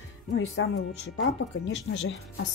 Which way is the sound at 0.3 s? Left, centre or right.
Left.